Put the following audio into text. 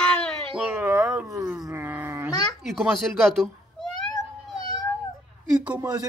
¿Y cómo hace el gato? ¿Y cómo hace